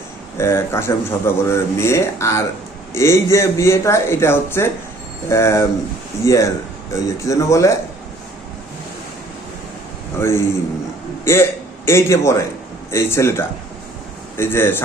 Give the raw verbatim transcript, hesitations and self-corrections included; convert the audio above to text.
আহ, কাশেম সওদাগরের মেয়ে। আর এই যে বিয়েটা, এটা হচ্ছে আহ, ইয়ের ওই যে কি যেন বলে, ওই এ এইটে পড়ে এই ছেলেটা, এই যে।